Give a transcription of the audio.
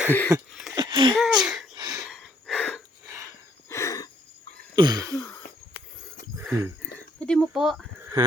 Pwede mo po.